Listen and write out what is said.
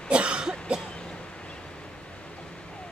(no speech)